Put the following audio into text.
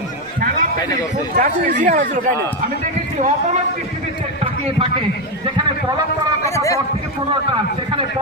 খেলা। আমি দেখেছি অপলক দৃষ্টিতে তাকিয়ে থাকে, যেখানে পলক পড়ার কথা 10 থেকে 15টা, সেখানে।